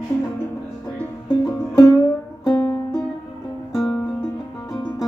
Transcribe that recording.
That's great.